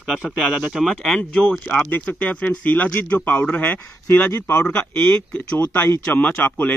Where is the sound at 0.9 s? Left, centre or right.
Centre.